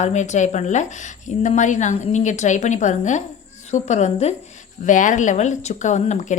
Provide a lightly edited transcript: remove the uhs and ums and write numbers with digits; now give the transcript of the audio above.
யாருமே ட்ரை பண்ணல. இந்த மாதிரி நீங்கள் ட்ரை பண்ணி பாருங்கள். சூப்பர் வந்து வேறு லெவல் சுக்கா வந்து நமக்கு.